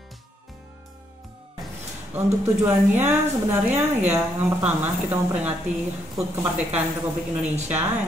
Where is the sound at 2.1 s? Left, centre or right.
Centre.